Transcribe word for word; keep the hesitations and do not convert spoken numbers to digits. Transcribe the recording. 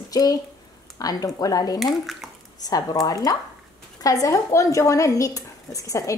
አንድ እንቁላሌንም ሰብረዋለሁ። ከዛ ይኸው ቆንጆ የሆነ ሊጥ እስኪሰጠኝ።